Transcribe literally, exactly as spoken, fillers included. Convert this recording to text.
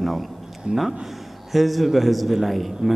ነው እና ህዝብ በህዝብ ላይ።